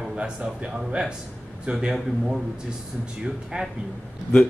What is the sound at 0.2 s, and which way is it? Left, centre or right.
Speech, centre.